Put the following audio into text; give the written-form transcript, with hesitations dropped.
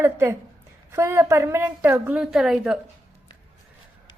Full permanent glue ಥರ ಇದು.